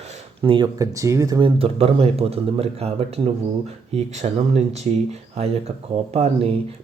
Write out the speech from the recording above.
నీ యొక్క జీవితమే దుర్భరం అయిపోతుంది. మరి కాబట్టి నువ్వు ఈ క్షణం నుంచి ఆ యొక్క కోపాన్ని